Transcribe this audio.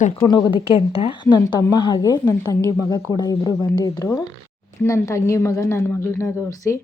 ಕರ್ಕೊಂಡು ಹೋಗೋದಕ್ಕೆ ಅಂತ ನನ್ನ ತಮ್ಮ ಹಾಗೆ ನನ್ನ ತಂಗಿ ಮಗ ಕೂಡ ಇಬ್ಬರು ಬಂದಿದ್ದರು. ನನ್ನ ತಂಗಿ ಮಗ ನನ್ನ ಮಗಳನ್ನ ತೋರಿಸಿ.